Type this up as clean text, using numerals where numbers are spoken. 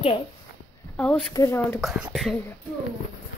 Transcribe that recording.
Okay, I was good on the computer.